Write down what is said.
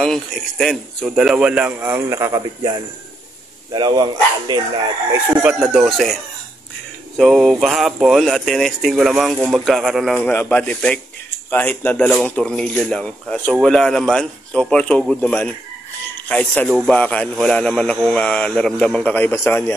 Extend. So dalawa lang ang nakakabit dyan. Dalawang allen na may sukat na 12. So kahapon at tinesting ko lamang kung magkakaroon ng bad effect kahit na dalawang tornilyo lang. So wala naman. So far so good naman. Kahit sa lubakan, wala naman akong naramdamang kakaiba sa kanya.